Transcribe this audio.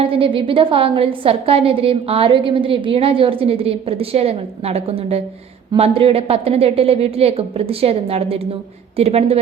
സംസ്ഥാനത്തിന്റെ വിവിധ ഭാഗങ്ങളിൽ സർക്കാരിനെതിരെയും ആരോഗ്യമന്ത്രി വീണ ജോർജിനെതിരെയും പ്രതിഷേധങ്ങൾ നടക്കുന്നുണ്ട്. മന്ത്രിയുടെ പത്തനംതിട്ടയിലെ വീട്ടിലേക്കും പ്രതിഷേധം നടന്നിരുന്നു. തിരുവനന്തപുരം.